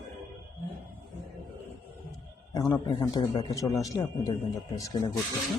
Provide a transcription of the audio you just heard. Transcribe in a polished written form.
এখন আপনি এখান থেকে ব্যাকে চলে আসলে আপনি দেখবেন যে আপনার স্ক্রিনে ঘুরতেছে।